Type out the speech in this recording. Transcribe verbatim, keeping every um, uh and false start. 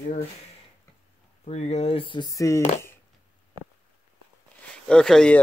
Here for you guys to see. Okay, yeah.